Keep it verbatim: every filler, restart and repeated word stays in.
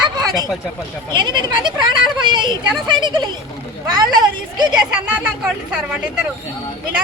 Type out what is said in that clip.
ఎనిమిది మంది ప్రాణాలు పోయాయి. జన సైనికులు వాళ్ళు రిస్క్యూ చేసి అన్నారు అనుకోండి సార్ వాళ్ళిద్దరు. వీళ్ళ.